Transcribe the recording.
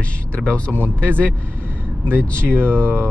Și trebuiau să o monteze. Deci.